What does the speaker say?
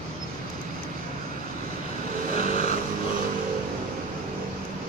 (no speech)